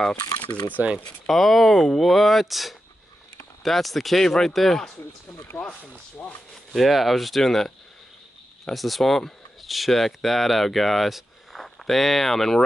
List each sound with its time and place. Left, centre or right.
0.8 s speech: right
1.2 s speech: centre
5.5 s speech: left
6.7 s speech: centre
8.7 s speech: centre